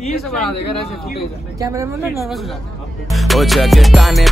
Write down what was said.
कैसे बना देगा ऐसे फुटेज? कैमरे में ना नर्वस हो जाता है। ओ जग ताने।